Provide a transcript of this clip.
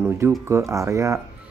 Menuju ke area.